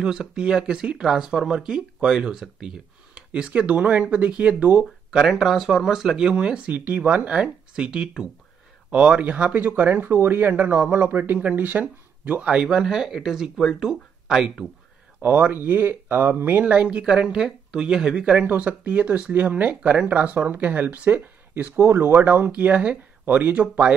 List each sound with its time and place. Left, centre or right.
0.0 s speech: centre
5.1 s speech: centre
6.7 s speech: right
12.6 s speech: centre
15.2 s speech: right
17.1 s speech: centre
18.5 s speech: right
21.7 s speech: right